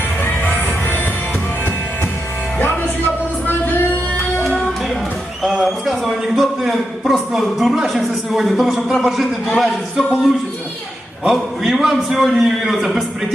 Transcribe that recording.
Я нічий аплодисментів! Розказував анекдоти, просто дурачився сьогодні, тому що треба жити дурачитися, все вийде. І вам сьогодні, Юрій, це безпредельно.